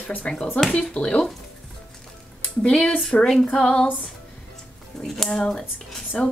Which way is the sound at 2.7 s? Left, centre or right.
Centre.